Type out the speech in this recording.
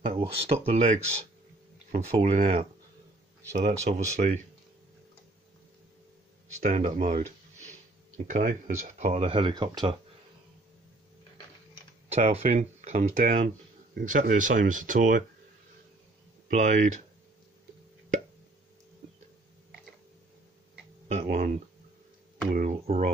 That will stop the legs from falling out. So that's obviously stand-up mode. Okay, as part of the helicopter. Tailfin comes down, exactly the same as the toy. Blade, that one will roll.